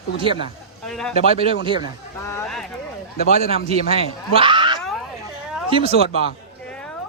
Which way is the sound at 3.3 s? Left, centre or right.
Right.